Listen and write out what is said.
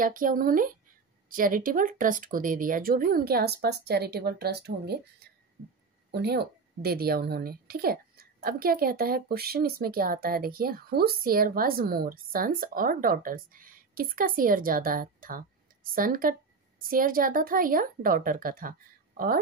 क्या किया उन्होंने? चैरिटेबल ट्रस्ट को दे दिया। जो भी उनके आसपास चैरिटेबल ट्रस्ट होंगे उन्हें दे दिया उन्होंने, ठीक है। अब क्या कहता है क्वेश्चन, इसमें क्या आता है देखिए, whose share was more, sons or daughters? किसका शेयर ज़्यादा था, सन का शेयर ज़्यादा था या डॉटर का था? और।